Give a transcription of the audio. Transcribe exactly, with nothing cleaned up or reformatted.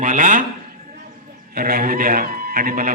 मला राहू द्या आणि मला.